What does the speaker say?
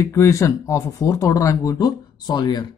Equation of a fourth order I am going to solve here.